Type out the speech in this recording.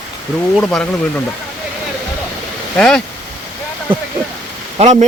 ഒരുപാട് മരങ്ങൾ വീണിട്ടുണ്ട്. ആടാ.